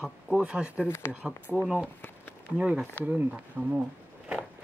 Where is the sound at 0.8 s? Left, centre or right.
Left.